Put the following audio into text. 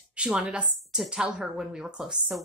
She wanted us to tell her when we were close. So